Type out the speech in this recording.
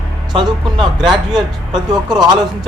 చదువుకున్న గ్రాడ్యుయేట్ ప్రతి ఒక్కరూ ఆలోచించ.